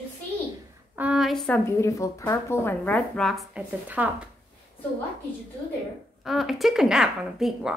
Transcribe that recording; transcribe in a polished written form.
You see? I saw beautiful purple and red rocks at the top. So what did you do there? I took a nap on a big rock.